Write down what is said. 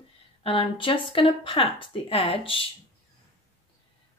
And I'm just going to pat the edge.